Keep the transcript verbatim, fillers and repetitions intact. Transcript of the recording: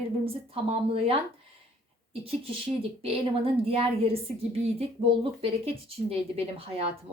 Birbirimizi tamamlayan iki kişiydik. Bir elmanın diğer yarısı gibiydik. Bolluk bereket içindeydi benim hayatım.